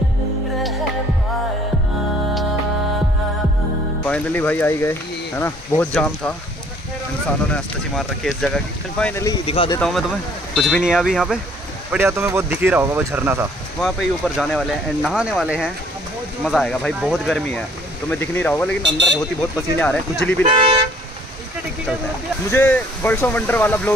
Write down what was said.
Finally भाई आई गए, है ना। बहुत जाम था, इंसानों ने अस्तसी मार रखी है इस जगह की। फाइनली दिखा देता हूँ मैं तुम्हें, कुछ भी नहीं है अभी यहाँ पे। बढ़िया, तुम्हें बहुत दिख ही रहा होगा वो झरना था, वहाँ पे ही ऊपर जाने वाले हैं एंड नहाने वाले हैं। मज़ा आएगा भाई, बहुत गर्मी है, तुम्हें दिख नहीं रहा होगा लेकिन अंदर बहुत ही बहुत पसीने आ रहे हैं, खुजली भी लग रही है। चलते हैं। मुझे world's of wonder वाला ब्लॉग।